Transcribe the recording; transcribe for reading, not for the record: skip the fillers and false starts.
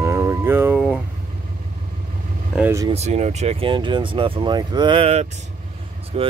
There we go. As you can see, no check engines, nothing like that. Let's go ahead.